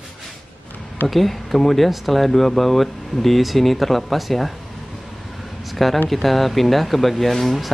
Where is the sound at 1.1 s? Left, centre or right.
Centre.